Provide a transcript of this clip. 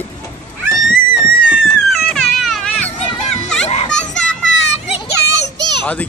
Zamanı geldi. Hadi.